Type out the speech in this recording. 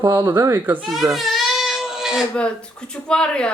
Pahalı değil mi İka sizde? Evet. Küçük var ya.